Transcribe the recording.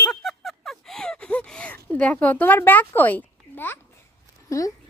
দেখো তোমার ব্যাগ কই? ব্যাগ? হুম।